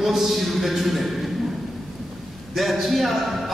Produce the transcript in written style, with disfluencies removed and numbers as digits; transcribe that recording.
Post și rugăciune. De aceea.